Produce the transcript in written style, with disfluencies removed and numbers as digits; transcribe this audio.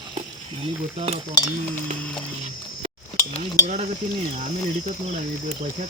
ನನಗೆ ಗೊತ್ತಾಗಲ್ಲಪ್ಪ. ನಾನು ಓಡಾಡಕತ್ತೀನಿ, ಆಮೇಲೆ ಹಿಡಿತತ್ ನೋಡ ಇದು ಪೈಸೆ.